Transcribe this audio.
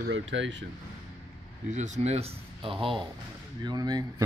Rotation. You just missed a haul. You know what I mean?